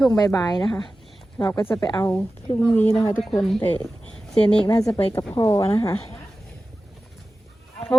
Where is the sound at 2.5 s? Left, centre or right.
Left.